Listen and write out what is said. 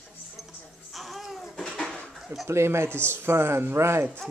A playmate is fun, right?